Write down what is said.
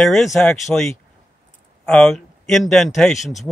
There is actually indentations.